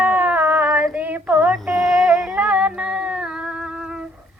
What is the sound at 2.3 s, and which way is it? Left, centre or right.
Music, right.